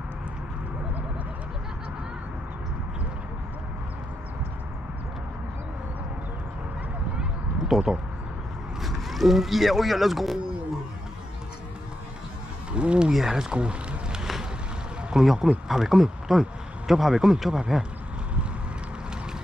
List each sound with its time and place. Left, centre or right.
7.6 s speech: centre
12.7 s speech: right
13.1 s speech: centre
13.5 s a sound: right
15.2 s speech: centre